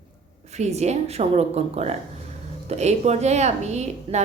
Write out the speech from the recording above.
ফ্রিজে সংরক্ষণ করার। তো এই পর্যায়ে আমি।